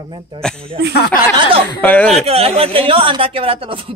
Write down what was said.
Armando, para que igual que yo, anda a quebrarte los.